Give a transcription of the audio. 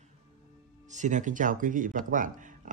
Xin kính chào quý vị và các bạn.